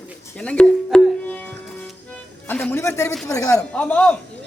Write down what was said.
என்னங்க அந்த முனிவர் தெரிவித்த பிரகாரம் ஆமாம்.